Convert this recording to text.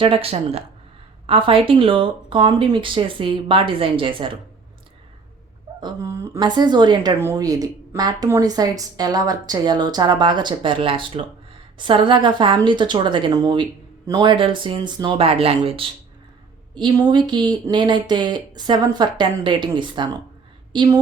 ఇంట్రడక్షన్గా ఆ ఫైటింగ్లో comedy mix చేసి బాగా డిజైన్ చేశారు. Message oriented movie ఇది. మ్యాట్రిమోనీ సైట్స్ ఎలా వర్క్ చేయాలో చాలా బాగా చెప్పారు లాస్ట్లో. సరదాగా ఫ్యామిలీతో చూడదగిన movie. No adult scenes, no bad language. ఈ మూవీకి నేనైతే 7 for 10 rating ఇస్తాను. ఈ మూవీ.